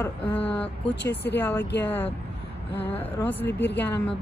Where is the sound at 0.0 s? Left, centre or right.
Centre.